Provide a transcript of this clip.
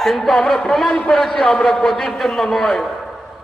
কিন্তু আমরা প্রমাণ করেছি আমরা গদির জন্য নয়।